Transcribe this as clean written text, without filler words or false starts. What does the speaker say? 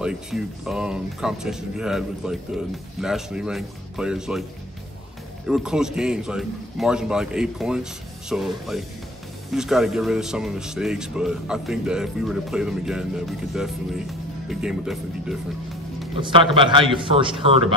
Like few competitions we had with like the nationally ranked players, like it were close games, like margin by like 8 points. So like you just got to get rid of some of the mistakes. But I think that if we were to play them again, that we could definitely, the game would definitely be different. Let's talk about how you first heard about.